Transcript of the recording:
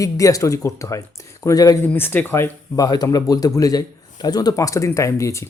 দিক দিয়ে অ্যাস্ট্রোলজি করতে হয়। কোনো জায়গায় যদি মিস্টেক হয় বা হয়তো আমরা বলতে ভুলে যাই, তার জন্য তো 5টা দিন টাইম দিয়েছি।